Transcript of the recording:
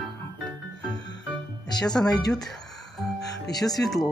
А сейчас она идет, еще светло.